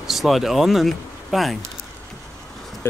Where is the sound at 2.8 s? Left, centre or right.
Left.